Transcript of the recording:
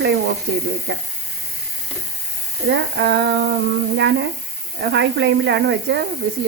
Flame off ചെയ്ത് വയ്ക്കാം. ഇത് ഞാൻ ഹൈ ഫ്ലെയിമിലാണ് വെച്ച് വിസിൽ.